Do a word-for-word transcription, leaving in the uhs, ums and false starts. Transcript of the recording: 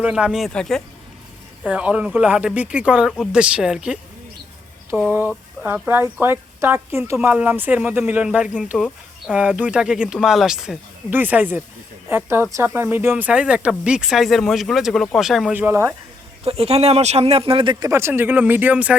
নামিয়ে থাকে অরণখোলা হাটে বিক্রি করার উদ্দেশ্যে আর কি। তো প্রায় কয়েক টাক কিন্তু মাল নামছে, এর মধ্যে মিলন ভাইয়ের কিন্তু দুই টাকে কিন্তু মাল আসছে, দুই সাইজের। একটা হচ্ছে আপনার মিডিয়াম সাইজ, একটা বিগ সাইজের মহিষগুলো, যেগুলো কষাই মহিষ বলা হয়। তো এখানে আমার সামনে আপনারা দেখতে পাচ্ছেন যেগুলো মিডিয়াম সাইজ।